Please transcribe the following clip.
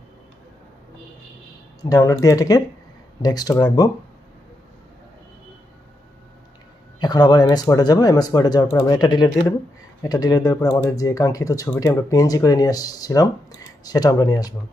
Download দিয়ে এটাকে ডেস্কটপে রাখবো। এখন আবার এমএস ওয়ার্ডে যাবো। এমএস ওয়ার্ডে যাওয়ার পর আমরা এটা ডিলিট দিয়ে দেবো। এটা ডিলিট দেওয়ার পর আমাদের যে কাঙ্ক্ষিত ছবিটি আমরা পিএনজি করে নিয়ে আসছিলাম সেটা আমরা নিয়ে আসবো।